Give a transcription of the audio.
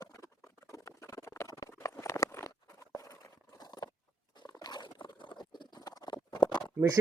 Machine.